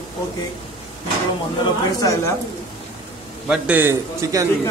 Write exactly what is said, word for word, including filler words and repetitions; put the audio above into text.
Okay, மீன் குழம்பு அந்த அளவு பெருசாக இல்லை. பட்டு சிக்கன்.